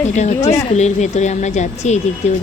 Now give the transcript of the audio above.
এটা হচ্ছে স্কুলের ভেতরে আমরা যাচ্ছি, এই দিক দিয়েও।